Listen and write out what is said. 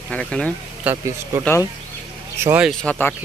আর এখানে 4 piece, total 6, 7, 8।